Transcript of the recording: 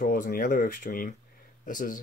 Controls in the other extreme. This is